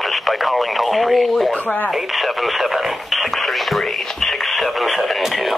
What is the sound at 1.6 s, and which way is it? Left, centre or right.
Speech, left.